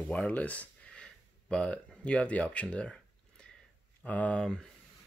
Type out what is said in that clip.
Wireless, but you have the option there.